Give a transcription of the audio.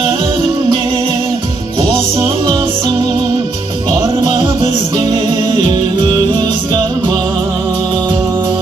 Әніме қосыласың, бар ма бізде өзге арман?